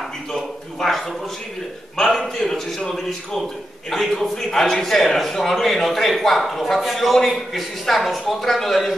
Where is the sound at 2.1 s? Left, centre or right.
Centre.